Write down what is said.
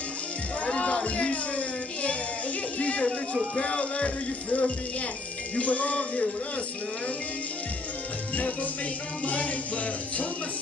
Everybody weekend. DJ Mitchell Bell later, you feel me? Yes. You belong here with us, man. I never made no money, but I told myself.